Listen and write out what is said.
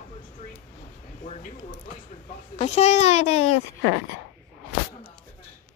I'll show you that I didn't use hack.